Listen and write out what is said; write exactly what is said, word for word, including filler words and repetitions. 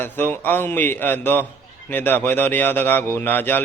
ဆုံးအောက်မေ့အပ်သောနှစ်သက်ဖွယ်သောတရားစကားကိုနာကြား။